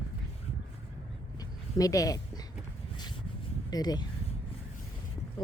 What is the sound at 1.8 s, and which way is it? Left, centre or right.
Speech, centre.